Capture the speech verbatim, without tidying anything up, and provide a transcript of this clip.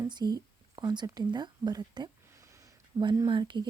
ಈ ಕಾನ್ಸೆಪ್ಟಿಂದ ಬರುತ್ತೆ. ಒನ್ ಮಾರ್ಕಿಗೆ.